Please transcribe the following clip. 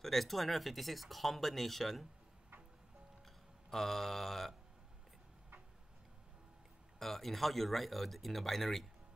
So there's 256 combination in how you write in a binary.